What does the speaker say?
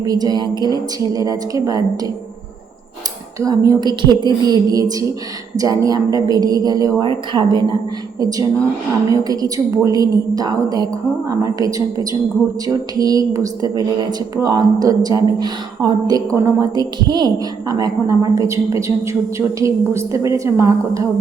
বিজয় আঙ্কেলের ছেলের আজকে বার্থডে। তো আমি ওকে খেতে দিয়ে দিয়েছি, জানি আমরা বেরিয়ে গেলে ও আর খাবে না, এর জন্য আমি ওকে কিছু বলিনি। তাও দেখো আমার পেছন পেছন ঘুরছে, ও ঠিক বুঝতে পেরে গেছে, পুরো অন্তর্যামী। অর্ধেক কোনো মতে খেয়ে এখন আমার পেছন পেছন ছুটছে, ও ঠিক বুঝতে পেরেছে মা কোথাও।